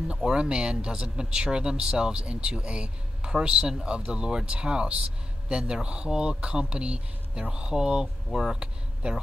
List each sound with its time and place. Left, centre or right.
0.1 s speech: centre